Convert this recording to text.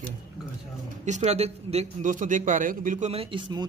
इस प्रकार दोस्तों देख पा रहे हो कि बिल्कुल मैंने स्मूथ।